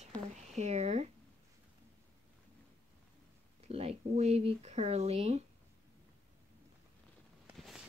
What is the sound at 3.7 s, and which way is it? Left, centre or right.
Speech, right.